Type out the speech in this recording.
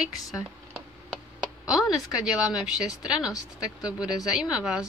Fixa. O, dneska děláme všestrannost, tak to bude zajímavá.